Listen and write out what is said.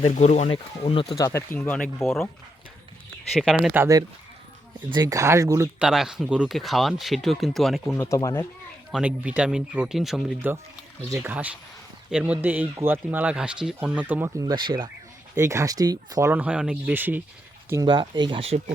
তাদের গরু অনেক উন্নত জাতের কিংবা অনেক বড়, সে কারণে তাদের যে ঘাসগুলো তারা গরুকে খাওয়ান সেটিও কিন্তু অনেক উন্নত মানের, অনেক ভিটামিন প্রোটিন সমৃদ্ধ যে ঘাস। এর মধ্যে এই গুয়াতেমালা ঘাসটি অন্যতম কিংবা সেরা। এই ঘাসটি ফলন হয় অনেক বেশি কিংবা এই ঘাসে।